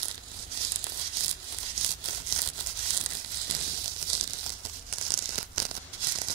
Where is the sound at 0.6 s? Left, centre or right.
Right.